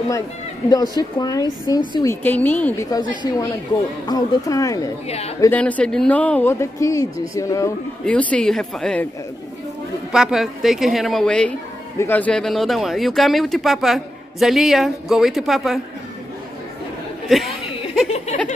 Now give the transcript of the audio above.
No, she cries since we came in because she wanna go all the time. Yeah. But then I said, no, all the kids, you know. You see, you have Papa take him away because you have another one. You come with Papa. Zalia, go with Papa.